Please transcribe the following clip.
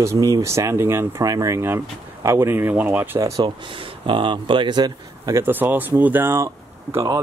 Just me sanding and primering. I wouldn't even want to watch that. So, but like I said, I got this all smoothed out. Got all